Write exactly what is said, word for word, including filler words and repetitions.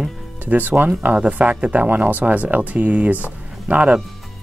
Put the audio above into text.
To this one. Uh, the fact that that one also has L T E is not a